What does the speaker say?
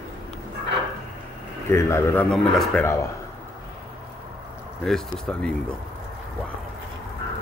Que la verdad no me la esperaba. Esto está lindo. Wow.